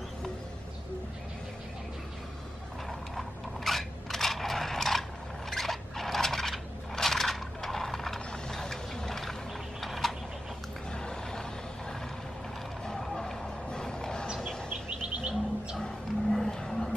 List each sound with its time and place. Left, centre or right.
3.2 s crushing: centre
5.5 s a sound: centre
10.9 s a sound: centre
12.8 s vehicle: centre
14.7 s bird: right
15.8 s music: centre